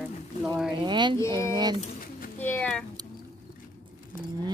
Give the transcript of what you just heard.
Lord. Amen. Yes. Amen. Here.